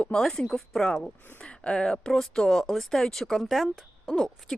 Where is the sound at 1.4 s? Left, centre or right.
Left; by 4.1 s centre.